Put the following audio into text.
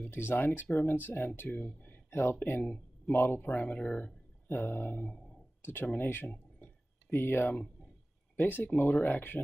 design experiments and to help in model parameter determination. The basic motor action.